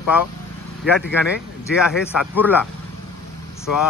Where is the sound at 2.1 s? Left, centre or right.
Centre.